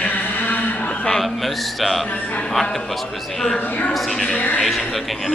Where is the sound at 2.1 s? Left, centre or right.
Left.